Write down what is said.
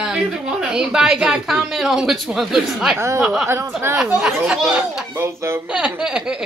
Anybody got a comment on which one looks like Mom? I don't know. Both of them.